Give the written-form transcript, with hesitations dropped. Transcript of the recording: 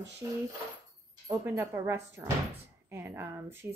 She opened up a restaurant, and she's